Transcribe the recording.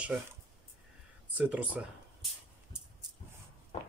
Цитрусы.